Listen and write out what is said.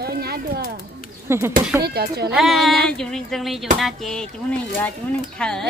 Nhá đùa. Chúng mình chúng đi chúng na chị chúng mình vừa chúng mình thở.